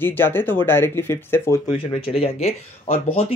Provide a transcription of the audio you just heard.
जीत जाते हैं तो वो डायरेक्टली फिफ्थ से फोर्थ पोजीशन में चले जाएंगे। और बहुत ही